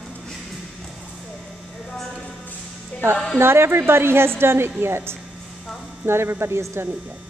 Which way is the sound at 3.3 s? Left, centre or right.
Right.